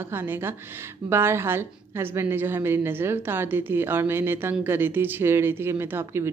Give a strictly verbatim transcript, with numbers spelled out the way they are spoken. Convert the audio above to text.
खाने का। बहरहाल हस्बैंड ने जो है मेरी नज़र उतार दी थी और मैं इन्हें तंग कर रही थी, छेड़ रही थी कि मैं तो आपकी।